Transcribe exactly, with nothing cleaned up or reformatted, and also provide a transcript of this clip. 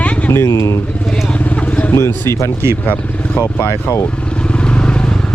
หนึ่งหมื่นสี่พันกีบครับ เข้าปลายเข้า